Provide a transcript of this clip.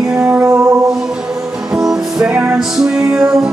Roll, the Ferris wheel.